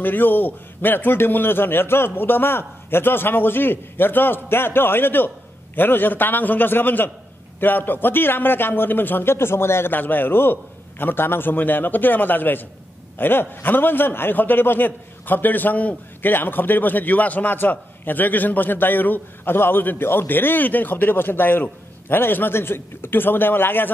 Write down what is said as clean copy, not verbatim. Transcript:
मेरो यो हो, मेरा चुल्ठे मुन्द्रे छन्, हेर्छस् बौद्धमा, हेर्छस् सामाकोसी, हेर्छस् त्यहाँ, त्यो होइन त्यो। हेर्नुहोस्, यहाँ त तामाङ सङ्घ जसका पनि छन्, त्यो कति राम्रा काम गर्ने पनि छन् क्या त्यो समुदायका दाजुभाइहरू। हाम्रो तामाङ समुदायमा कति राम्रा दाजुभाइ छन् होइन, हाम्रो पनि छन्। हामी खप्तडी बस्नेत, खप्तडी सङ्घ के अरे हाम्रो खप्तडी बस्ने युवा समाज छ, यहाँ जयकृष्ण बस्ने दाईहरू अथवा अरू धेरै चाहिँ खप्तडी बस्ने दाईहरू होइन, यसमा चाहिँ त्यो समुदायमा लागेका छन्।